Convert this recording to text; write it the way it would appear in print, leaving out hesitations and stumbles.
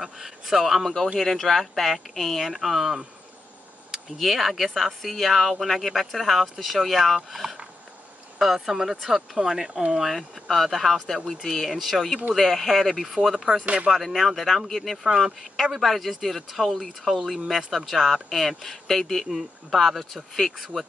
So I'm gonna go ahead and drive back, and yeah, I guess I'll see y'all when I get back to the house to show y'all some of the tuck pointing on the house that we did, and show you people that had it before the person that bought it now that I'm getting it from. Everybody just did a totally, totally messed up job, and they didn't bother to fix what